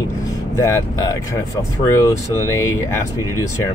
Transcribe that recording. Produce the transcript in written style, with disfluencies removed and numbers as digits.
That kind of fell through, so then they asked me to do the Sierra.